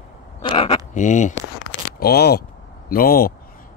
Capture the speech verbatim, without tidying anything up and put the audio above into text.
Mm. Oh, no.